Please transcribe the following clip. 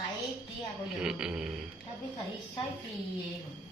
Iki aku ya. Tapi gak iso piye.